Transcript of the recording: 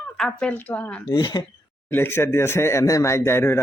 আপেলটো আন। লেকচাৰ দি আছে এনে মাইক ডাইৰ হৈ।